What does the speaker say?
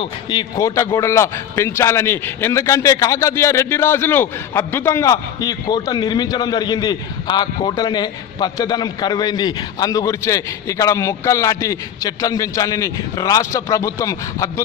ఈ కోట గోడల్లో పెంచాలని. ఎందుకంటే కాకతీయ రెడ్డి రాజులు అద్భుతంగా ఈ కోటను నిర్మించడం జరిగింది. ఆ కోటలనే పచ్చదనం కరువైంది. అందుగురించే ఇక్కడ మొక్కలు నాటి చెట్లను పెంచాలని రాష్ట్ర ప్రభుత్వం అద్భుత.